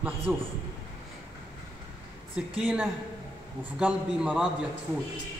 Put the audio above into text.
محذوف. سكينة وفي قلبي مراضية تفوت.